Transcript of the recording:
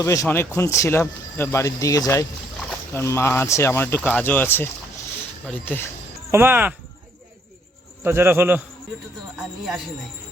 বেশ অনেকক্ষণ ছিলাম, এবার বাড়ির দিকে যাই, কারণ মা আছে, আমার একটু কাজও আছে বাড়িতে। ও মা, দরজাটা খোলো। নিয়ে আসে নাই।